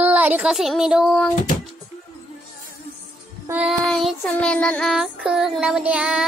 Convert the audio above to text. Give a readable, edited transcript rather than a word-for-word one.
Lah dikasih mie doang. Wah, ini semenan aku, kenapa dia?